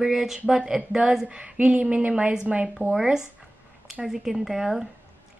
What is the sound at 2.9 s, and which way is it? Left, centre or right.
A woman's voice, centre.